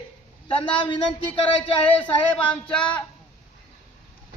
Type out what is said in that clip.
त्यांना विनंती करायची आहे, साहेब, आमच्या.